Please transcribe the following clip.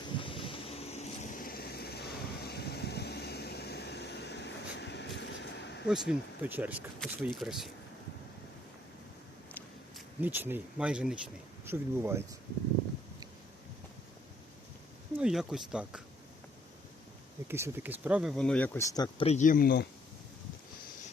Ось він, Печерськ, у своїй красі. Нічний, майже нічний. Що відбувається? Ну, якось так. Якісь такі справи, воно якось так приємно.